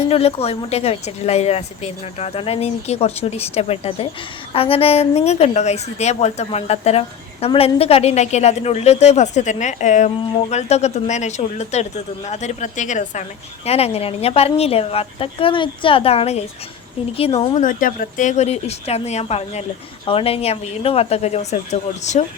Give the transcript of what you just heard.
അതിന്റെ ഉള്ളിൽ കോഴിമുട്ടയൊക്കെ വെച്ചിട്ടുള്ള ഒരു റെസിപ്പി ആയിരുന്നു കേട്ടോ. അതുകൊണ്ട് തന്നെ എനിക്ക് കുറച്ചുകൂടി ഇഷ്ടപ്പെട്ടത്. അങ്ങനെ നിങ്ങൾക്കുണ്ടോ ഗൈസ് ഇതേപോലത്തെ മണ്ടത്തരം? നമ്മൾ എന്ത് കടി ഉണ്ടാക്കിയാലും അതിന്റെ ഉള്ളിലത്തെ ഫസ്റ്റ് തന്നെ മുകളിലത്തൊക്കെ തിന്നതിന് ശേഷം ഉള്ളിലത്തെ എടുത്ത് തിന്നുക, അതൊരു പ്രത്യേക രസമാണ്. ഞാൻ അങ്ങനെയാണ്. ഞാൻ പറഞ്ഞില്ലേ വത്തക്ക എന്ന് വെച്ചാൽ അതാണ് ഗൈസ്. എനിക്ക് നോമ്പ് നോറ്റാൽ പ്രത്യേക ഒരു ഇഷ്ടമാണെന്ന് ഞാൻ പറഞ്ഞല്ലോ. അതുകൊണ്ട് തന്നെ ഞാൻ വീണ്ടും വത്തക്ക ജ്യൂസ് എടുത്ത് കുടിച്ചു.